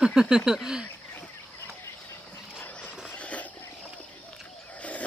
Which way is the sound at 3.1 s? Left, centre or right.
Left.